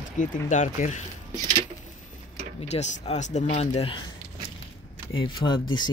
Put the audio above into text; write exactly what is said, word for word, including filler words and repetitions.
It's getting darker. We just ask the man there if have this.